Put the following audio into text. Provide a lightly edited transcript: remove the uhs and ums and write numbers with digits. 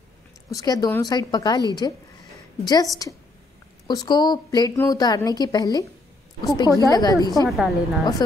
उसके बाद दोनों साइड पका लीजिए। जस्ट उसको प्लेट में उतारने के पहले उस पर घी लगा दीजिए, हटा लेना है। और फिर।